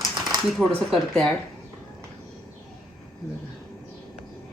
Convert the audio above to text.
मी थोडंसं करते ॲड.